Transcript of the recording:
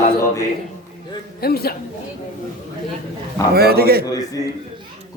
হবে। আমরা মনে করেছি।